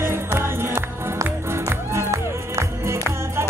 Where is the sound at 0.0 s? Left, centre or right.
Right.